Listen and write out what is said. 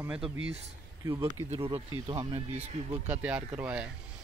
हमें तो 20 क्यूबिक की ज़रूरत थी तो हमने 20 क्यूबिक का तैयार करवाया है।